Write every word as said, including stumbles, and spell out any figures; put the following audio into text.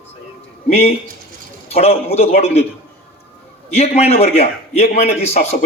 मी थोडा मुदत वाढून देतो, एक महिनाभर घ्या, एक महिन्यात ही साफसफाई.